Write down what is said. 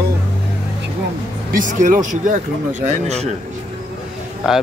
Чигум 20 кило шига клумнаш айнише.